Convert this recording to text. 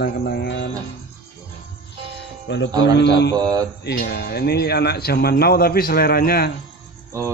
Kenangan. Walaupun Auranya dapet. Iya, ini anak zaman now tapi seleranya. Oh.